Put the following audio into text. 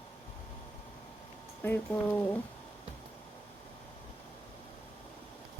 그리고.